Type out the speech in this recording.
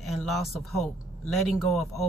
And loss of hope, letting go of old.